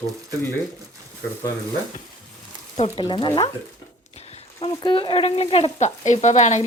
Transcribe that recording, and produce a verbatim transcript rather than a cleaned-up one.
തൊട്ടില് കിടത്താനുള്ള. തൊട്ടില്ലെന്നല്ല, നമുക്ക് എവിടെയെങ്കിലും കിടത്താം. ഇപ്പൊ വേണമെങ്കിൽ.